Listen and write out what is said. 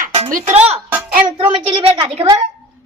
મિત્રો. એ મિત્રો, મેં ચીલી બેર ખાધી ખબર?